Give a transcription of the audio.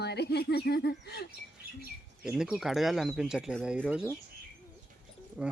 మరి. ఎందుకు కడగాలనిపించట్లేదా ఈరోజు?